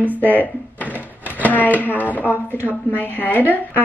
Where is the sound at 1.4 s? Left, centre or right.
Left.